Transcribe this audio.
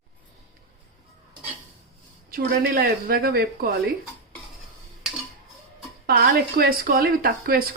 చూడండి, ఇలా ఎర్రగా వేపుకోవాలి. పాలు ఎక్కువ వేసుకోవాలి, ఇవి తక్కువ వేసుకోవాలి.